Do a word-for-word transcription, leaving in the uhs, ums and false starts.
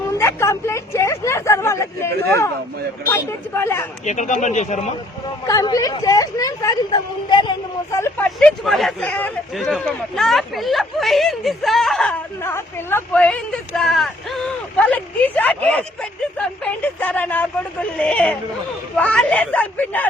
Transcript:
ముందే కంప్లైంట్ చేసినా సార్ వాళ్ళకి నేను పట్టించుకోలే. ఎక్కడ కంప్లైంట్ చేశారమ్మా? కంప్లైంట్ చేసినాను సార్ ఇంత ముందే రెండు మూడు సార్లు, పట్టించుకోలే సార్. నా పిల్ల పోయింది సార్, నా పిల్ల పోయింది సార్. వాళ్ళకి దిశ కేసు పెట్టి చంపేయండి సార్. నా కొడుకుల్ని వాళ్ళే చంపినారు.